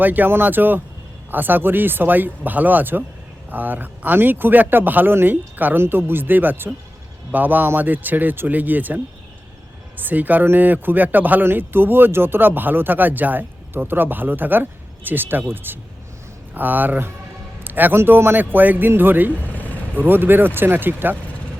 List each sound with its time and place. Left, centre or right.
0.0 s speech: right
10.0 s speech: right